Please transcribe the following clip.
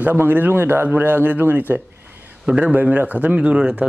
सब अंग्रेज़ों के राज में रहा, अंग्रेज़ों के नीचे, तो डर भय मेरा ख़त्म ही दूर रहता।